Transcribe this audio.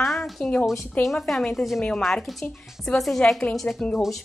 A KingHost tem uma ferramenta de e-mail marketing. Se você já é cliente da KingHost,